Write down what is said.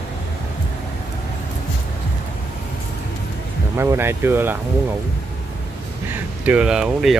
Mấy bữa nay trưa là không muốn ngủ, trưa là muốn đi.